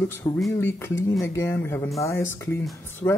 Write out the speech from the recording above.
Looks really clean again. We have a nice clean thread.